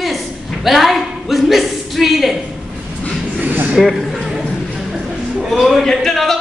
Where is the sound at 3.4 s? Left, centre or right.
Right.